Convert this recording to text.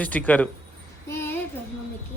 Sticker. నేనే మమ్మీకి.